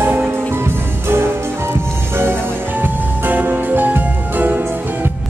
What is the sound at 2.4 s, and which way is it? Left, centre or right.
Music, right.